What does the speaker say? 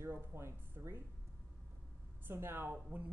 0.3. So now, when